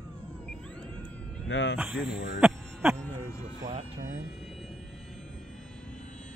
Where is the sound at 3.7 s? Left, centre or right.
Right.